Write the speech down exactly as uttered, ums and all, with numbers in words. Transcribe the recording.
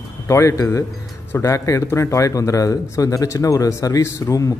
Toilet இது. So டேரெக்டாக எடுத்தோடனே டாய்லெட் வந்துடாது. ஸோ இந்த இடத்துல சின்ன ஒரு சர்வீஸ் ரூம்.